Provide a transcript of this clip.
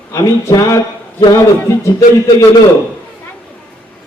आम्ही ज्या ज्या वस्तीत जिथं जिथं गेलो.